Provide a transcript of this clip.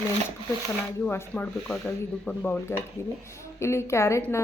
ನೆನೆಸ್ಬಿಟ್ಟು ಚೆನ್ನಾಗಿ ವಾಶ್ ಮಾಡಬೇಕು. ಹಾಗಾಗಿ ಇದಕ್ಕೊಂದು ಬೌಲ್ಗೆ ಹಾಕಿದ್ದೀನಿ. ಇಲ್ಲಿ ಕ್ಯಾರೆಟ್ನ.